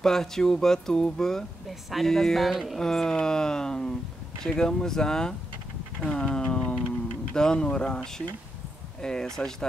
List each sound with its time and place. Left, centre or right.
0.0 s speech: centre
6.5 s a sound: centre
7.3 s speech: centre